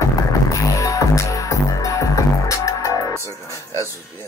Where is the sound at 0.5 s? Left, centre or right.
Left.